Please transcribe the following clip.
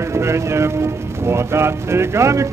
Spojrzeniem młoda cyganka.